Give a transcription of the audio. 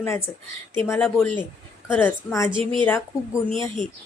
लग्नाचं. ते मला बोलले, खरंच माझी मीरा खूप गुणी आहे.